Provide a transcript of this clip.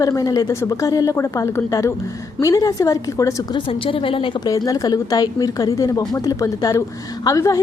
పరమైన లేదా శుభకార్యాల్లో కూడా పాల్గొంటారు. మీనరాశి వారికి కూడా శుక్ర సంచార వేళ అనేక ప్రయోజనాలు కలుగుతాయి. మీరు ఖరీదైన బహుమతులు పొందుతారు. అవివాహిత.